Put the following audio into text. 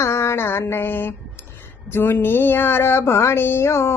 નહીં. જુનિયર ભણ્યો.